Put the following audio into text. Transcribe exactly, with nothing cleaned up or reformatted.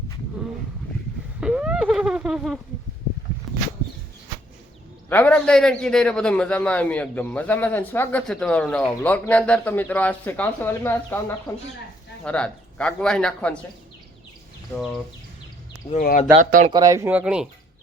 રામ રામ દૈરે કી દૈરે, બધું મજામાં? એમ એકદમ મજામાં છે ને? સ્વાગત છે તમારું નવા વ્લોગની અંદર. તો મિત્રો, આજ છે કામ સવાલમાં આજ કામ નાખવાનું છે, હરાજ કાગવાહી નાખવાનું છે. તો જો આ દાંતણ કરાવી છે ઘણી.